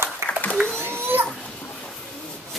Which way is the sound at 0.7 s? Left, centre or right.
Right.